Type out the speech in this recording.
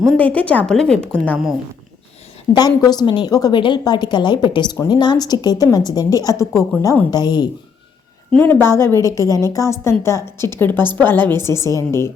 ముందైతే చేపలు వేపుకుందాము. దానికోసమని ఒక వెడల్పాటి కళాయి పెట్టేసుకోండి. నాన్ స్టిక్ అయితే మంచిదండి, అతుక్కోకుండా ఉంటాయి. నూనె బాగా వేడెక్కగానే కాస్తంత చిటికెడు పసుపు అలా వేసేసేయండి.